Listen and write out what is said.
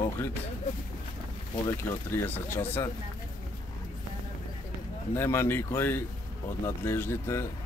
Охрид, повеќе од 30 часа. Нема никој од надлежните.